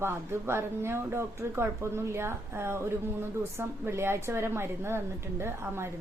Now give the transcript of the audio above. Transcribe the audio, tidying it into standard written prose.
അപ്പം അത് പറഞ്ഞു ഡോക്ടർ കുഴപ്പമൊന്നുമില്ല, ഒരു 3 ദിവസം വെള്ളിയാഴ്ച വരെ മരുന്ന് തന്നിട്ടുണ്ട്. ആ മരുന്ന്.